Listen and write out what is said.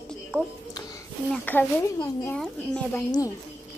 Me acabé de bañar, me bañé.